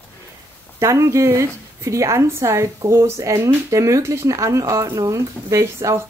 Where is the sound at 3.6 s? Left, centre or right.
Right.